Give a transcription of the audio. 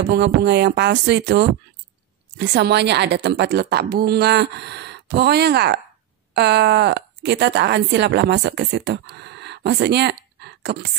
Bunga-bunga yang palsu itu. Semuanya ada tempat letak bunga. Pokoknya nggak, kita tak akan silap lah masuk ke situ. Maksudnya.